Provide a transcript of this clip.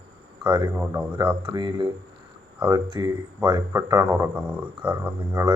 കാര്യങ്ങളുണ്ടാകുന്നത്. രാത്രിയിൽ ആ വ്യക്തി ഭയപ്പെട്ടാണ് ഉറങ്ങുന്നത്. കാരണം നിങ്ങളെ.